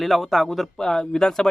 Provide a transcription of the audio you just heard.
होता अगोदर विधानसभा.